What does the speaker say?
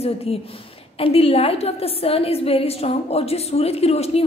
होती हैं। And the light of the sun is very strong, और जो सूरज की रोशनी।